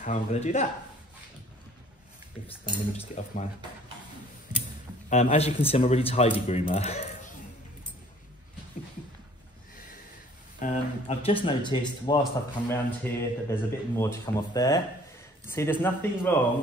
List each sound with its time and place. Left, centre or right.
0.0 s speech: left
3.1 s speech: left
5.1 s speech: left
10.6 s speech: left; by 16.3 s centre